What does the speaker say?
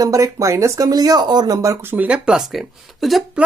Number एक minus का मिल गया और नंबर कुछ मिल गया प्लस के। तो जब